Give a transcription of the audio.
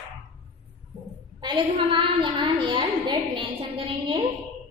पहले तो हम यहाँ hair date mention करेंगे।